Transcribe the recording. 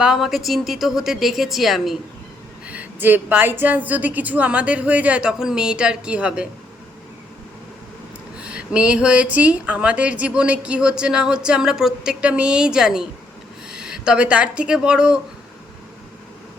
বাবা মাকে চিন্তিত হতে দেখেছি আমি, যে বাই চান্স যদি কিছু আমাদের হয়ে যায় তখন মেয়েটার কী হবে। মেয়ে হয়েছি, আমাদের জীবনে কি হচ্ছে না হচ্ছে আমরা প্রত্যেকটা মেয়েই জানি। তবে তার থেকে বড়।